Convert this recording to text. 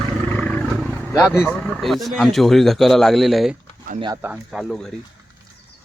जा भीस. आमची होळी धकायला लागलेली आहे आणि आता आम्ही चाललो घरी.